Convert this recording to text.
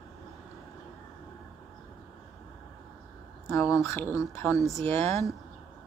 ها هو مطحون مزيان.